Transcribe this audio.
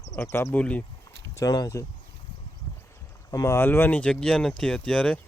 આ કાબુલી ચણા છે. આમાં હાલવાની જગ્યા નથી અત્યારે.